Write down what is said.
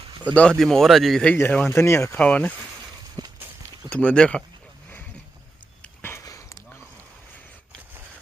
10 દીમાં ઓરા જેવી થઈ જાય, વાંધો નહીં આવે ખાવાને. તમને દેખા.